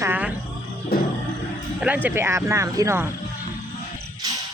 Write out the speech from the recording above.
ค่ะ กำลังจะไปอาบน้ำพี่น้อง